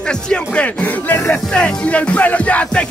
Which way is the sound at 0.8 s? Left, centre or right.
Left.